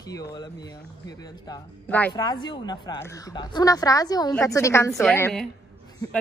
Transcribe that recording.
Io la mia, in realtà. Vai. Frase o una frase? Ti basta? Una frase o un pezzo di La diciamo canzone? insieme? La